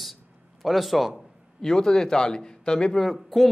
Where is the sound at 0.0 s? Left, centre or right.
Centre.